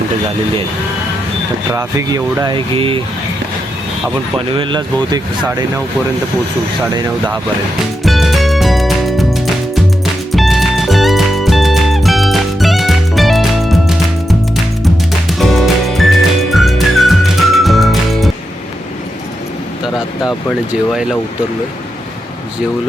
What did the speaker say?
झालेली आहेत. तर ट्राफिक एवढं आहे की आपण पनवेललाच बहुतेक 9:30पर्यंत पोचू, 9:30 10पर्यंत. तर आत्ता आपण जेवायला उतरलो आहे, जेवलो.